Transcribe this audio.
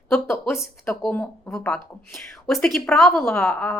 Тобто ось в такому випадку. Ось такі правила.